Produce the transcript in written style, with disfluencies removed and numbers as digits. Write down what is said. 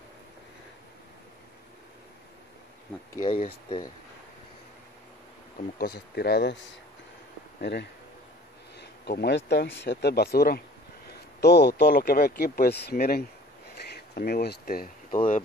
Aquí hay como cosas tiradas. Miren, como estas, esta es basura. Todo lo que ve aquí, pues miren, amigos, todo es